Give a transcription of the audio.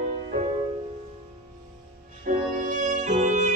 (no speech)